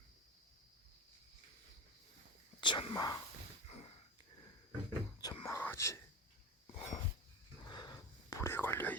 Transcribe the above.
천마같이 뭐 불에 걸려.